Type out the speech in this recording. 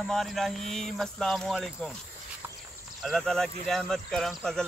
रहीम। अस्सलाम वालेकुम। अल्लाह ताला की रहमत, करम, फजल।